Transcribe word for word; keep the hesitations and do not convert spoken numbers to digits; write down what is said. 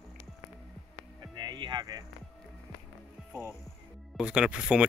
And there you have it. Four. I was going to perform a